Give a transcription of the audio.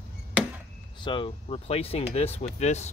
So replacing this with this